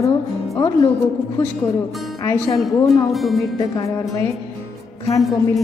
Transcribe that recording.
और लोगों को खुश करो। I shall go now to meet the Khan, और मैं खान को मिलने।